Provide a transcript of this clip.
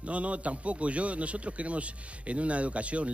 No, no, tampoco. Nosotros queremos en una educación.